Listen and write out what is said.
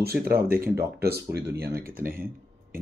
दूसरी तरफ आप देखें डॉक्टर्स पूरी दुनिया में कितने हैं।